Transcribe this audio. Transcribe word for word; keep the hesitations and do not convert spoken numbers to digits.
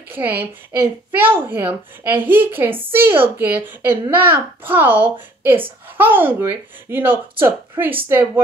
Came and felt him, and he can see again. And now Paul is hungry, you know, to preach that word.